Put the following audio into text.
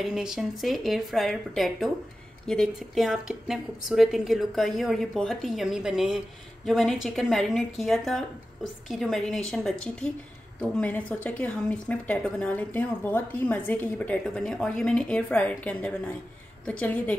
Marination से air fryer potato. ये देख सकते हैं आप कितने खूबसूरत इनके लुक आई है और ये बहुत ही यमी बने हैं। जो मैंने चिकन मैरिनेट किया था उसकी जो मैरिनेशन बची थी तो मैंने सोचा कि हम इसमें पोटैटो बना लेते हैं और बहुत ही मज़े के ये पोटैटो बने और ये मैंने एयर फ्रायर के अंदर बनाए। तो चलिए देख।